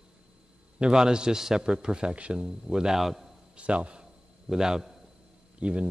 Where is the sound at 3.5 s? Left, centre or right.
Right.